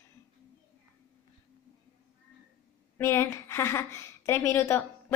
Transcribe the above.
Miren, 3 minutos.